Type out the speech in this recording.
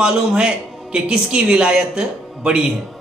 मालूम है कि किसकी विलायत बड़ी है।